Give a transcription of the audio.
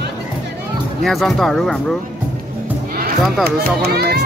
यहाँ जनताहरू, हाम्रो जनताहरू सघाउनुमा।